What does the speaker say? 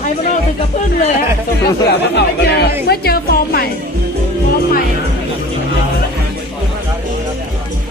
ไอ้บ้านนอกถึงกับอึ้งเลยฮะ เมื่อเจอฟอร์มใหม่ ฟอร์มใหม่